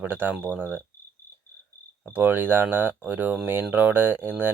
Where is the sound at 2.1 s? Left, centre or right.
Right.